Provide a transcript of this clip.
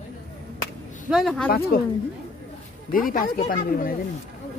पाँचको दिदी, पाँचको पानीपुरी बनाइदिनु।